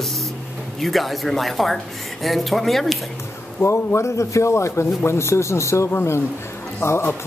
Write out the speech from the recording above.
You guys are in my heart and taught me everything. Well, what did it feel like when Susan Silverman applauded?